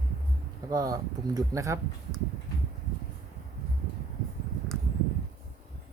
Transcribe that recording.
แล้วก็ปุ่มหยุดนะครับ